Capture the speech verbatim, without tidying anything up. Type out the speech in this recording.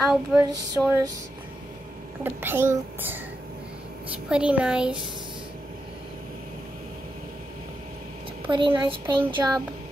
Albertosaurus. The paint. It's pretty nice. It's a pretty nice paint job.